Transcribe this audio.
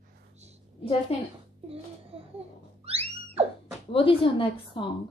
Justin, what is your next song?